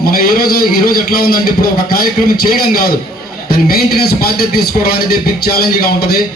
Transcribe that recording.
మనం ఈ రోజు ఎట్లా ఉందంటే ఇప్పుడు ఒక కార్యక్రమం చేయడం కాదు, దాని మెయింటెనెన్స్ బాధ్యత తీసుకోవడం అనేది బిగ్ ఛాలెంజ్గా ఉంటుంది.